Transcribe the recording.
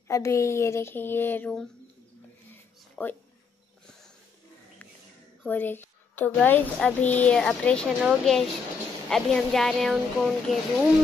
अभी ये देखें, ये रूम वो देख। तो गाइस अभी ऑपरेशन हो गया, अभी हम जा रहे हैं उनको उनके रूम।